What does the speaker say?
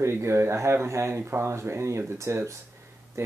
Pretty good. I haven't had any problems with any of the tips. They